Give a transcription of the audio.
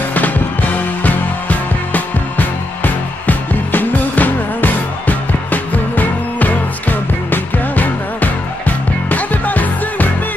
If you look around, the roll-ups come together now. Everybody sing with me.